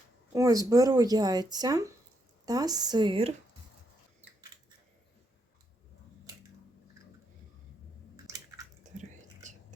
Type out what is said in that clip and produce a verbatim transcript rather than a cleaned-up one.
Ось беру яйця та сир. Третє.